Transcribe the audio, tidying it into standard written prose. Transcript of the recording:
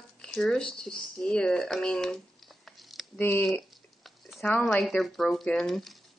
Curious to see it. I mean, they sound like they're broken.